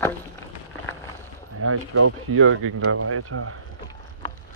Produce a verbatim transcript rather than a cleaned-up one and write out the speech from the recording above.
Ja, ich glaube, hier ging da weiter.